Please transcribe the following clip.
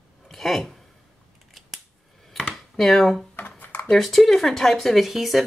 Okay. Now, there's two different types of adhesive.